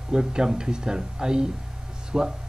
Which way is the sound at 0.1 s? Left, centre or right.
Centre.